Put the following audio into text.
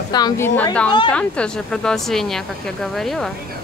Там видно даунтаун тоже, продолжение, как я говорила.